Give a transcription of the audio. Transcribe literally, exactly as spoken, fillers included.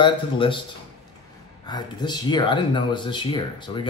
Add to the list. Uh, this year, I didn't know it was this year. So we got.